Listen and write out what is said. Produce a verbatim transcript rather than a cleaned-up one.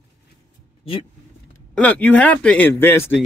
You look, you have to invest in